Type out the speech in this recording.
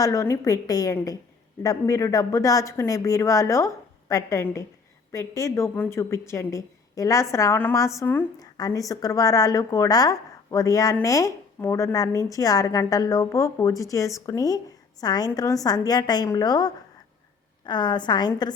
లోని పెట్టేయండి. మీరు డబ్బు దాచుకునే బీరువాలో పెట్టండి. పెట్టి ధూపం చూపించండి. ఇలా శ్రావణ మాసం అన్ని శుక్రవారాలు కూడా ఉదయాన్నే 3:30 నుంచి 6 గంటల లోపు పూజ చేసుకుని సాయంత్రం సంధ్యా టైంలో సాయంత్రం.